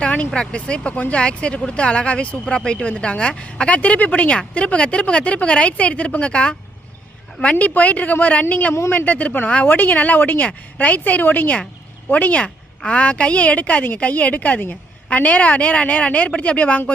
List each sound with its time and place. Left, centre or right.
0.0 s vehicle: left
0.3 s a woman's voice: left
7.6 s a woman's voice: left